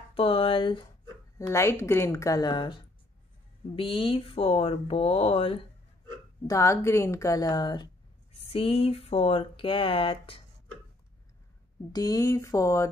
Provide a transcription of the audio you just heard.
Apple, light green color. B for ball, dark green color. C for cat. D for